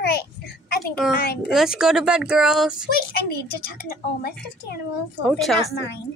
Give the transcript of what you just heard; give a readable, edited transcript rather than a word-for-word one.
Right. I think I'm. Let's go to bed, girls. Wait, I need to tuck in all my stuffed animals. Oh, They're not mine.